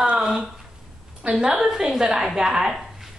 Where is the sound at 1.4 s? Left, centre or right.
Centre.